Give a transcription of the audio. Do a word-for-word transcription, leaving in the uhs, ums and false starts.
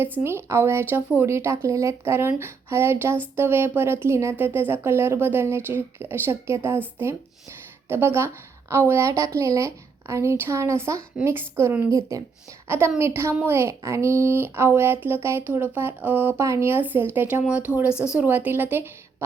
मी आवळ्याच्या फोडी टाकलेल्या आहेत, कारण हळद जास्त वेळ परतली ना तर त्याचा कलर बदलण्याची शक्यता असते. तर बघा, आवळा टाकलेला आहे आणि छान असा मिक्स करून घेते. आता मिठामुळे आणि आवळ्यातलं काय थोडंफार पाणी असेल त्याच्यामुळं थोडंसं सुरुवातीला ते.